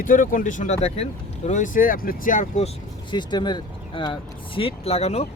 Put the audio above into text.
ভিতরে কন্ডিশনটা দেখেন, রয়েছে আপনার চেয়ার কোচ সিস্টেমের সিট লাগানো।